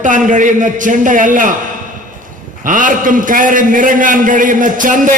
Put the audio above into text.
കഴിയുന്ന ചെണ്ടയല്ല, ആർക്കും കയറി നിരങ്ങാൻ കഴിയുന്ന ചന്ത.